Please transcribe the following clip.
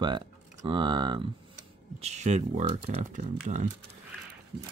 But it should work after I'm done.